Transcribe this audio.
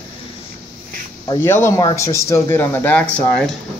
Our yellow marks are still good on the back side.